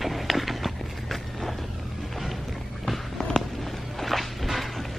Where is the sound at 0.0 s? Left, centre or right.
Centre.